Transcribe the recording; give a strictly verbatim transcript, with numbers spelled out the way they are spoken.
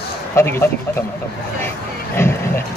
Hadi git. Hadi git, tamam. Tamam.